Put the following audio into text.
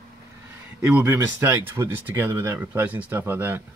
It would be a mistake to put this together without replacing stuff like that.